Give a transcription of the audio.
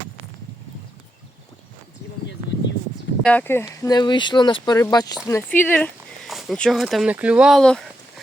Дима мне звонил. Так і не вийшло нас порибачити на фідер, нічого там не клювало.